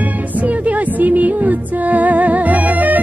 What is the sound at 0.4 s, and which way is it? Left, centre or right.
Music, right.